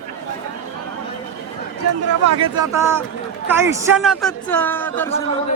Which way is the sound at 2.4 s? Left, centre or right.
Centre.